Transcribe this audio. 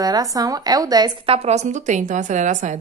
Aceleração é o 10 que está próximo do T. Então, a aceleração é